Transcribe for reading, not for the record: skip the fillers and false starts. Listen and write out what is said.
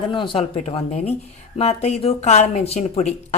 ಅದನ್ನು ಒಂದು ಸ್ವಲ್ಪ ಇಟ್ಕೊಂಡೇನಿ. ಮತ್ತು ಇದು ಕಾಳು ಮೆಣಸಿನ ಪುಡಿ.